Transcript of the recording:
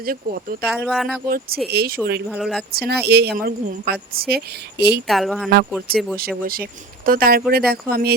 যে কত তাল বাহানা করছে, এই শরীর ভালো লাগছে না, এই আমার ঘুম পাচ্ছে, এই তাল বাহানা করছে বসে বসে। তো তারপরে দেখো আমি।